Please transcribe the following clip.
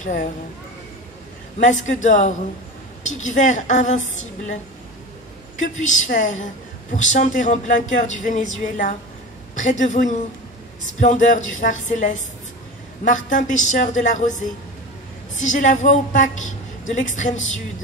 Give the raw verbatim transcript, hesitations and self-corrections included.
Fleurs. Masque d'or, pic vert invincible, que puis-je faire pour chanter en plein cœur du Venezuela, près de Voni, splendeur du phare céleste, Martin pêcheur de la rosée, si j'ai la voix opaque de l'extrême sud?